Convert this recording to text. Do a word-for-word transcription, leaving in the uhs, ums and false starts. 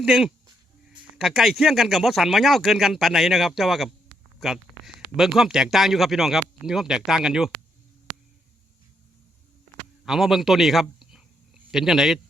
นึง กับใกล้เคียงกันกับบ่สันมาเง่าเกินกันปานไหนนะครับแต่ว่ากับกับเบิ่งความแตกต่างอยู่ครับพี่น้องครับมีความแตกต่างกันอยู่ เอามาเบิ่งตัวนี้ครับ เป็นจังได